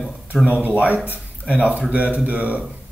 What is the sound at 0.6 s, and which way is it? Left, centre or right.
Speech, right.